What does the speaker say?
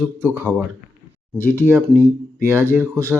যুক্ত খাবার, যেটি আপনি পেঁয়াজের খোসা।